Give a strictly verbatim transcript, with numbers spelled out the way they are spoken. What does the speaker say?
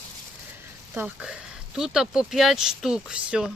Так, тут по п'ять штук все.